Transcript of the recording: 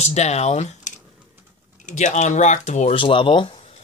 Down. Get on Roktavors level.